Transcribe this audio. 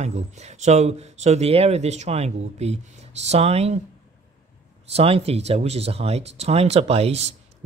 So the area of this triangle would be sine theta, which is the height, times the base,